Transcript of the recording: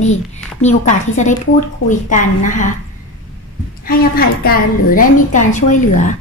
อีกมีโอกาสที่จะได้พูดคุยกันนะคะ ให้อภัยกันหรือได้มีการช่วยเหลือ